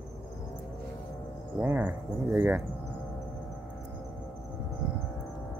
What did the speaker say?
Quấn dây ra.